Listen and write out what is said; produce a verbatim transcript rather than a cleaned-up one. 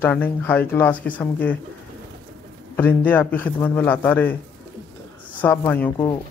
Standing high class किस्म के परिंदे आपकी खिदमत में लाता रहे। सब भाइयों को।